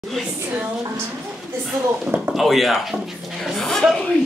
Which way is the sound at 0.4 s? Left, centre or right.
Right.